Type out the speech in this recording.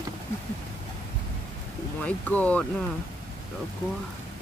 Oh my God, nah. Ko.